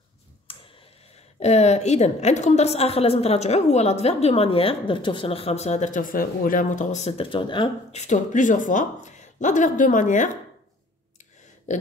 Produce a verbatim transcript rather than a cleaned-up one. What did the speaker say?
آه إذا عندكم درس آخر لازم تراجعوه هو l'adverbe de manière. درتوه في سنة خامسة، درتوه في أولى متوسط، درتوه آه شفتوه plusieurs fois. L'adverbe de manière.